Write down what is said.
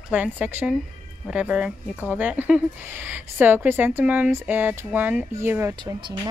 Plant section, whatever you call that. So chrysanthemums at €1.29.